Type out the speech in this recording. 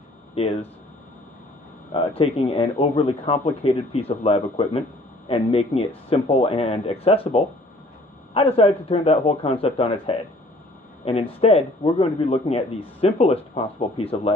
is taking an overly complicated piece of lab equipment and making it simple and accessible, I decided to turn that whole concept on its head. And instead, we're going to be looking at the simplest possible piece of lab